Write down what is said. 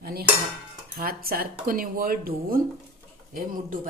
आनी हात सारको निवळ धुवून हे मुड्डू.